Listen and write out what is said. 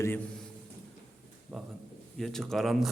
Bakın gerçi karanlık.